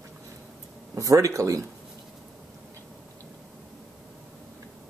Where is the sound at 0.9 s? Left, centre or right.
Right.